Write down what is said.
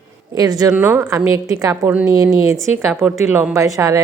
এর জন্য আমি একটি কাপড় নিয়ে নিয়েছি। কাপড়টি লম্বায় সাড়ে